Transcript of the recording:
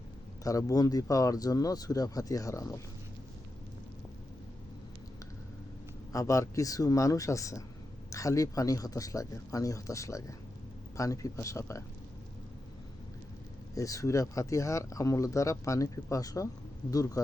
তারা বন্দি পাওয়ার জন্য সূরা ফাতিহার আমল। আবার কিছু মানুষ আছে খালি পানি হতাশ লাগে, পানি হতাশ লাগে, পানি পিপাসা পায়। এই সূরা ফাতিহার আমল দ্বারা পানি পিপাসা দূর করা।